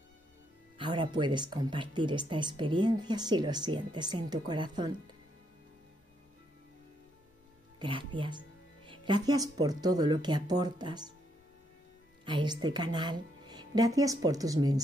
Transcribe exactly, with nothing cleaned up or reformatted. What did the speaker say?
Ahora puedes compartir esta experiencia si lo sientes en tu corazón. Gracias. Gracias por todo lo que aportas a este canal. Gracias por tus mensajes.